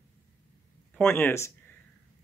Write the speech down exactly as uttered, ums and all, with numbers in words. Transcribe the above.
Point is,